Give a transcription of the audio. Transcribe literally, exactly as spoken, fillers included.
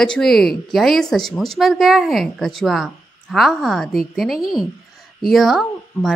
कछुए, क्या ये सचमुच मर गया है? कछुआ, हाँ हाँ, देखते नहीं, यह मर।